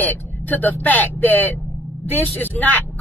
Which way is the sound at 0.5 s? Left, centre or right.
Left.